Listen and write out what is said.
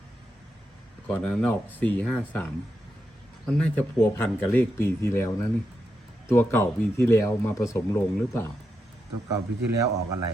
ก่อนนั้นออก453มันน่าจะพัวพันกับเลขปีที่แล้วนะนี่ ตัวเก่าปีที่แล้วมาผสมลงหรือเปล่า ตัวเก่าปีที่แล้วออกอะไร